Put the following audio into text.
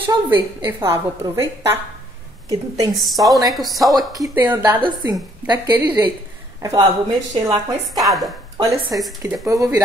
Chover. Eu falei, ah, vou aproveitar que não tem sol, né? Que o sol aqui tem andado assim, daquele jeito. Aí eu falei, ah, vou mexer lá com a escada. Olha só isso aqui, depois eu vou virar.